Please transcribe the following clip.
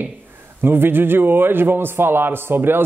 No vídeo de hoje vamos falar sobre as